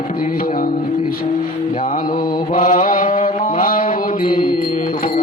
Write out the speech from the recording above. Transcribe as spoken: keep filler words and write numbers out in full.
Shanti Dnyanoba Mauli.